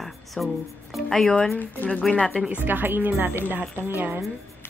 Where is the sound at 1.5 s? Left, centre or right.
Left.